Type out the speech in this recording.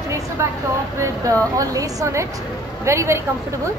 Racerback top with all lace on it. Very, very comfortable.